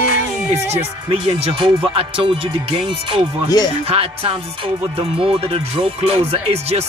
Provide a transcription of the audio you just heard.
It's just me and Jehovah. I told you the game's over. Yeah. Hard times is over. The more that I draw closer, it's just.